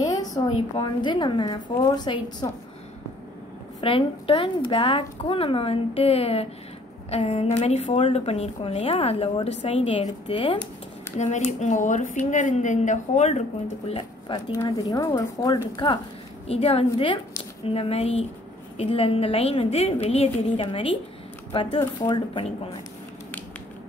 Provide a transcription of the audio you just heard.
So இப்போ வந்து நம்ம ஃபோர் சைட்ஸும் ஃப்ரண்ட் அண்ட் பேக்கும் நம்ம வந்துட்டு இந்த மாதிரி ஃபோல்டு பண்ணியிருக்கோம் இல்லையா, அதில் ஒரு சைடு எடுத்து இந்த மாதிரி உங்கள் ஒரு ஃபிங்கர் இந்த ஹோல் இருக்கும், இதுக்குள்ளே பார்த்தீங்கன்னா தெரியும் ஒரு ஹோல் இருக்கா, இதை வந்து இந்த மாதிரி இதில் இந்த லைன் வந்து வெளியே தெரிகிற மாதிரி பார்த்து ஒரு ஃபோல்டு பண்ணிக்கோங்க.